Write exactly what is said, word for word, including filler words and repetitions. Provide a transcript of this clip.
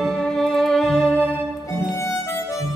(no speech)